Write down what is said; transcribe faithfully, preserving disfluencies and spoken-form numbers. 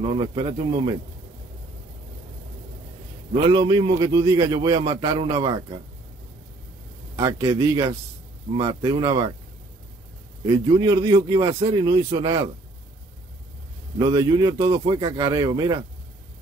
No, no, espérate un momento. No es lo mismo que tú digas yo voy a matar una vaca a que digas maté una vaca. El Junior dijo que iba a hacer y no hizo nada. Lo de Junior todo fue cacareo, mira.